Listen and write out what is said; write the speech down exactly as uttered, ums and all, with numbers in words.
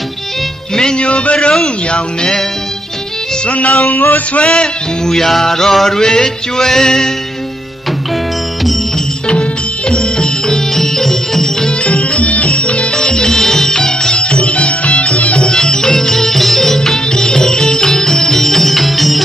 မင်းညိုပရုံရောင်နဲ့ စွန်အောင်ကိုဆွဲမူရတော်တွေကျွဲ။